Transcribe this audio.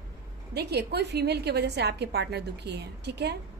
देखिए, कोई फीमेल की वजह से आपके पार्टनर दुखी हैं, ठीक है।